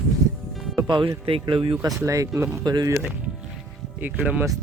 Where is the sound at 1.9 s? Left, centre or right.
Right.